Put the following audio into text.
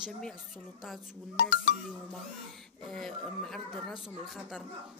جميع السلطات والناس اللي هما معرضين راسهم للخطر.